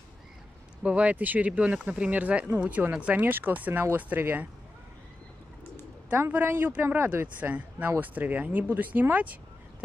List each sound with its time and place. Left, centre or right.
0.8 s speech: centre
6.0 s speech: right